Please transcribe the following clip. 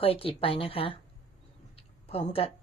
ค่อยจิบไปนะคะ พร้อมกับ